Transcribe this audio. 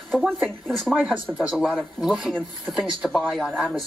The one thing is my husband does a lot of looking for things to buy on Amazon.